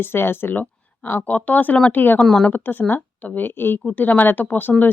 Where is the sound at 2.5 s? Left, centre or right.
Left.